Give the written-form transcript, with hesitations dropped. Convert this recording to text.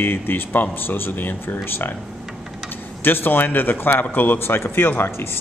These bumps, those are the inferior side. Distal end of the clavicle looks like a field hockey.